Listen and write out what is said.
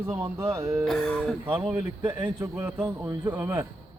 Zamanda Karma Birlik'te en çok gol atan oyuncu Ömer.